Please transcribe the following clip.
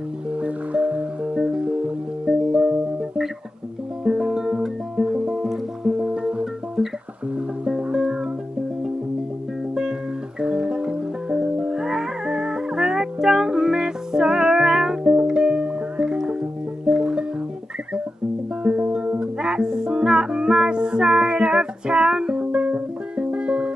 I don't mess around. That's not my side of town.